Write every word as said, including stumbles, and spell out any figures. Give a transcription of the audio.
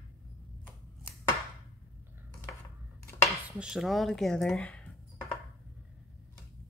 Just smush it all together.